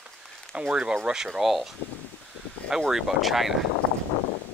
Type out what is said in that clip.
I'm worried about Russia at all. I worry about China.